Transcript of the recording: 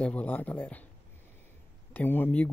Lá, galera. Tem um amigo.